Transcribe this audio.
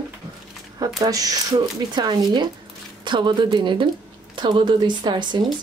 Hatta şu bir taneyi tavada denedim. Tavada da isterseniz.